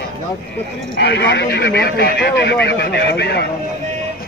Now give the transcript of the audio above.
یار، کتری دی کوئی گل ہوندی، میں تینوں پہلوں نہ دسنا، بھائی۔